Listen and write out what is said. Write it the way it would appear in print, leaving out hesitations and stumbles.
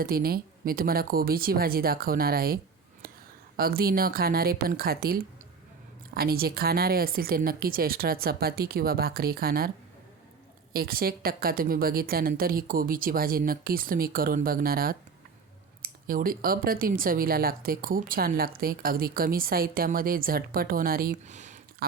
पद्धतीने मी तुम्हाला कोबीची भाजी दाखवणार आहे. अगदी न खाणारे पण खातील आणि जे खाणारे असतील ते नक्कीच एक्स्ट्रा चपाती किंवा भाकरी खाणार. 101% तुम्ही बघितल्यानंतर ही कोबीची भाजी नक्कीच तुम्ही करून बघणार आहात. एवढी अप्रतिम चवीला लागते, खूप छान लागते. अगदी कमी साहित्यामध्ये झटपट होणारी.